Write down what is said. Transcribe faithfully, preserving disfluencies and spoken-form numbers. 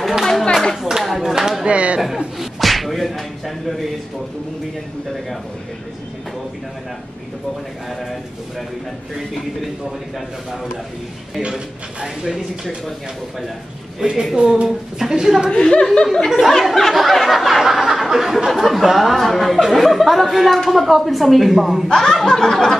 Love it. So yun, I'm Sandro Reyes po. Tubong Biñan po talaga ako. And this is po ako pinanganak. Dito po ako nag-aral, dito graduate. At currently dito rin po ako nagtatrabaho luckily. Ngayon, I'm twenty-six years old nga po pala. Uy, ito. Sa akin siya nakatingin. Ano ba? Parang kailangan ko mag-open sa main bar.